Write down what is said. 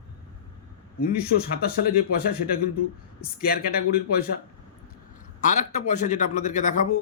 1927 সালে যে পয়সা সেটা কিন্তু স্কোয়ার ক্যাটাগরির পয়সা। আর একটা পয়সা যেটা আপনাদেরকে দেখাবো।